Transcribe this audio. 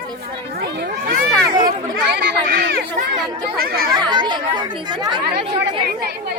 ఇస్తాము, ఇప్పుడు కాదు, ప్రస్తుతానికి 500, అవి ఎగ్జామ్ ఫీజు అని 500 ఇచ్చారు.